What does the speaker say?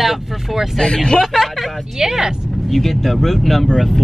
Out for 4 seconds. Then you divide by 2, Yes. You get the root number of